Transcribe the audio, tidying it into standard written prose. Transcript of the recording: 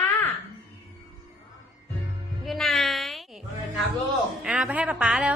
อยู่ไหน ครับลูก ไปให้ป๊าป๊าเร็ว